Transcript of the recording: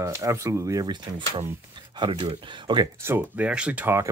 Absolutely everything from how to do it. Okay, so they actually talk